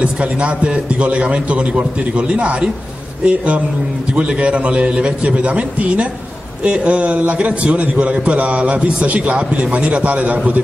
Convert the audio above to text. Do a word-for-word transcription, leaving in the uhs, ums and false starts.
Le scalinate di collegamento con i quartieri collinari e um, di quelle che erano le, le vecchie pedamentine e eh, la creazione di quella che poi è la, la pista ciclabile, in maniera tale da poter